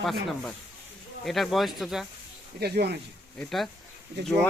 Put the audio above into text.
5 number. এটার বয়স চাচা? এটা জোয়ান আছে। এটা জোয়ান।